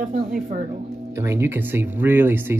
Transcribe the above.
Definitely fertile. I mean, you can really see